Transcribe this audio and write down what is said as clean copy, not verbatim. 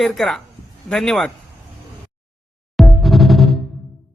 Share करा. धन्यवाद.